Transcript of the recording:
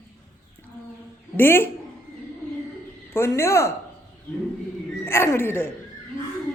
D Ponnu, ഇറങ്ങടിയുടെ.